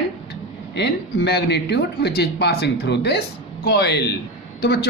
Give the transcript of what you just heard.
In magnitude which is passing through this coil. तो बच्चों,